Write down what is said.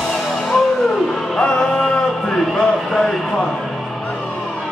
Happy birthday, cunt.